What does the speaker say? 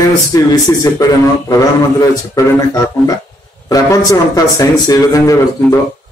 University VC చెప్పాడనో ప్రధానమంత్రి గారు చెప్పాడనే కాకుండా ప్రపంచం అంతా సైన్స్ ఏ విధంగా వెళ్తుందో.